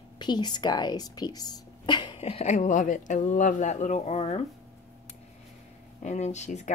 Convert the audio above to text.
Peace, guys. Peace. I love it. I love that little arm. And then she's got